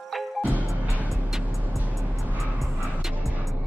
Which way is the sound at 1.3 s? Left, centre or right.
Centre.